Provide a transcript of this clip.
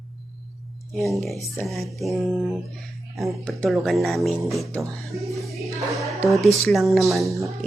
Yan guys, ang patulugan namin dito. 2 days lang naman.